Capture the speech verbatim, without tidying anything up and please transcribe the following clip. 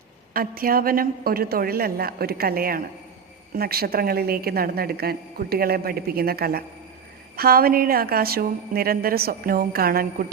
അധ്യാപനം ഒരു തൊഴിലല്ല, ഒരു കലയാണ്. നക്ഷത്രങ്ങളിലേക്ക് നടന്നെടുക്കാൻ കുട്ടികളെ പഠിപ്പിക്കുന്ന കല. ഭാവനയുടെ ആകാശവും നിരന്തര സ്വപ്നവും കാണാൻ കുട്ടി.